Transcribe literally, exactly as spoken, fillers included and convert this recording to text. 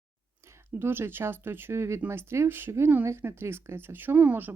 Дуже часто чую від майстрів, що він у них не тріскається. В чому може